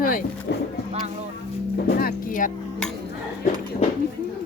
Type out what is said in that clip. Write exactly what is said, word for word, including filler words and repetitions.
ฮ้ย วางโลด น่าเกลียด